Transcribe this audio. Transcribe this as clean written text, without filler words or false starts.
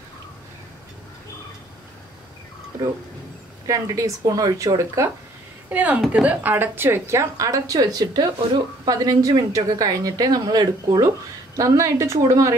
ഒരു 2 ടീസ്പൂൺ ഒഴിച്ചു കൊടുക്കുക. ഇനി നമുക്കിത് അടച്ചു വെക്കാം. അടച്ചു വെച്ചിട്ട് ഒരു 15 മിനിറ്റൊക്കെ കഴിഞ്ഞിട്ടേ നമ്മൾ എടുക്കുകയുള്ളൂ. നന്നായിട്ട് ചൂട് മാറി.